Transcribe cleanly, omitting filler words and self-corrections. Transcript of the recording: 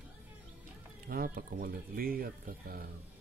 Apa kau mau lihat-lihat, kakak?